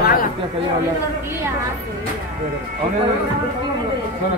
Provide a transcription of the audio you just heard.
Tortillas. Pero, ¿dónde?